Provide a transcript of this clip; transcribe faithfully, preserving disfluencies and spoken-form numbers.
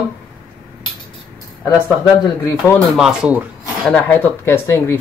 أنا استخدمت الجريفون المعصور، أنا حاطط كاستين.